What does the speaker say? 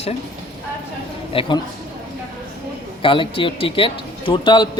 এখন collect your ticket. Total.